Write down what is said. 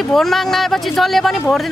Vote माग्न आएपछि जसले पनि भोट दिन।